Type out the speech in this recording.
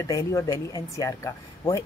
दिल्ली और दिल्ली एनसीआर का, वो है।